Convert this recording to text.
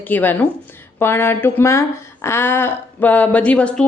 કહેવાનું. પણ ટૂંકમાં આ બધી વસ્તુઓ.